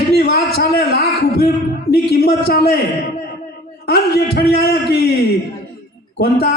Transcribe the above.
ની વાત ચાલે, લાખ રૂપિયાની કિંમત ચાલે. અન જેઠણી આયા કે કોનતા.